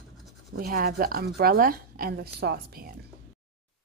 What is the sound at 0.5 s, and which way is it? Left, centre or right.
A woman's voice, right.